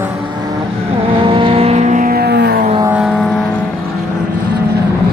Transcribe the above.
(no speech)